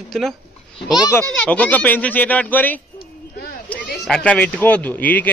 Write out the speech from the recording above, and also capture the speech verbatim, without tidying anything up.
చెప్తున్నా. ఒక్కొక్క ఒక్కొక్క పెన్సిల్ చేత పట్టుకోరి, అట్లా పెట్టుకోవద్దు. ఈడికి.